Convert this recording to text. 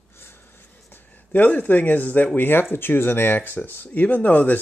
The other thing is that we have to choose an axis. Even though this